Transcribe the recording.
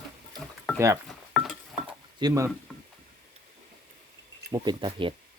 แซ่บ ชิมเบิ่ง บ่เป็นตาเผ็ด